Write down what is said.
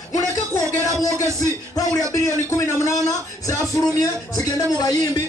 Muleke kwogera bwogezi. Twawulira biliyoni 18 zafulumye zigende mu bayimbi.